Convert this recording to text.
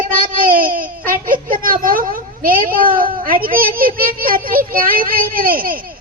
దాన్ని ఖండిస్తున్నాము. మేము అడిగే డిమాండ్స్ అన్ని న్యాయమైనవే.